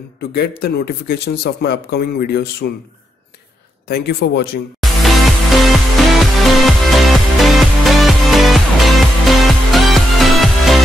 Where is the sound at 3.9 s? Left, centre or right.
Left.